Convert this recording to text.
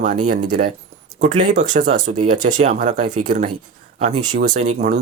माने यांनी दिलाय. कुठल्याही पक्षाचा असू दे, याच्याशी आम्हाला काही फिकीर नाही. आम्ही शिवसैनिक म्हणून.